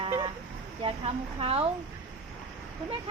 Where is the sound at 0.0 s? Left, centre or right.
Right.